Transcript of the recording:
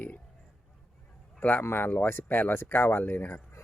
ประมาณ 118 119 วันเลยนะครับ